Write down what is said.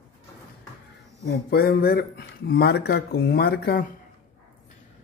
Como pueden ver, marca con marca.